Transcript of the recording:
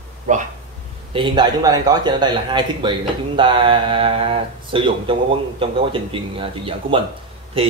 Rồi, thì hiện tại chúng ta đang có trên đây là hai thiết bị để chúng ta sử dụng trong cái quá trình truyền dẫn của mình. Thì.